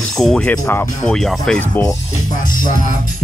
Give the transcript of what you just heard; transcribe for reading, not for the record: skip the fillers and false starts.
School hip hop for y'all Facebook.